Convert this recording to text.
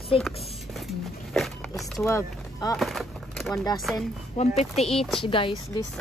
6 is 12. Ah, one dozen. 150 each, guys. This.